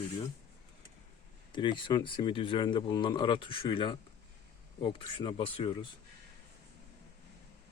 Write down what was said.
Veriyor. Direksiyon simidi üzerinde bulunan ara tuşuyla ok tuşuna basıyoruz.